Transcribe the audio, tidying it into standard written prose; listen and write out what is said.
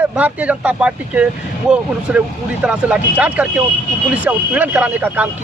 Bharatiya Janata party के वो उनसे पूरी तरह से लाठीचार्ज करके पुलिस से उत्पीड़न कराने का काम किया।